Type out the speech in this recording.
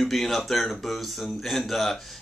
Being up there in a booth and